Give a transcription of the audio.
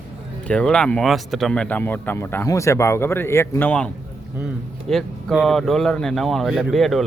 કેવડા મસ્ત ટમેટા, મોટા મોટા. શું છે ભાવ ખબર? 1.99. $1 ને 99, એટલે $2.